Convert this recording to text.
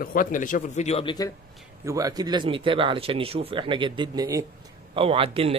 اخواتنا اللي شافوا الفيديو قبل كده يبقى أكيد لازم يتابع علشان يشوف إحنا جددنا إيه أو عدلنا.